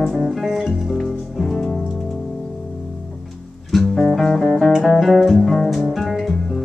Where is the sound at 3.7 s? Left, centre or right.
Centre.